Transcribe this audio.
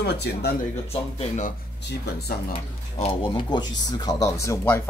这么简单的一个装备呢，基本上呢，我们过去思考到的是用 WiFi。